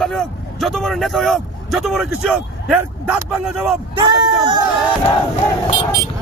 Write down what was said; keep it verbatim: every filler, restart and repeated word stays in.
হোক, যত বড় নেতা হোক, যত বড় কিছু হোক, এর দাঁত ভাঙা জবাব।